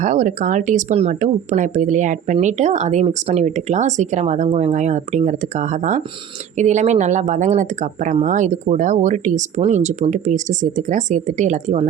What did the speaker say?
ஒரு 1/4 டீஸ்பூன் மட்டும் உப்பு நான் இப்போ இதிலேயே ஆட் பண்ணிவிட்டு அதையும் மிக்ஸ் பண்ணி விட்டுக்கலாம். சீக்கிரம் வதங்கும் வெங்காயம் அப்படிங்கிறதுக்காக தான். இது எல்லாமே நல்லா வதங்கினதுக்கு அப்புறமா இது கூட 1 டீஸ்பூன் இஞ்சி பூண்டு பேஸ்ட்டு சேர்த்துக்கிறேன். சேர்த்துட்டு எல்லாத்தையும் ஒன்றா